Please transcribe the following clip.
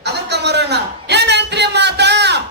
ಅದಕ್ಕ ಮರಣ. ಏನೈತ್ರಿ ಮಾತಾ?